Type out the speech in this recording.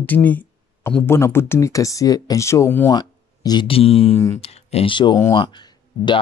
Dini, wɔbɔ no abɔdini kɛseɛ, ɛnhyɛ wo ho a, yɛ dinn, ɛnhyɛ wo ho a, da.